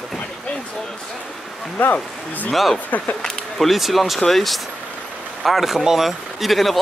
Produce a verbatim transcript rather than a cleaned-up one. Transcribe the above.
Nou, Nou, politie langs geweest. Aardige mannen. Iedereen heeft